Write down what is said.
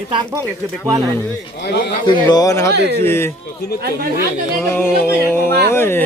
ทางพ่องเนี่ยคือไปกว่าอะไร ครึ่งล้อนะครับ FC โอ้ย